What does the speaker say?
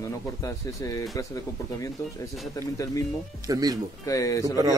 No cortas ese clase de comportamientos, es exactamente el mismo. El mismo. Que Un perro.